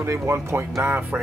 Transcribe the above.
71.9 frames.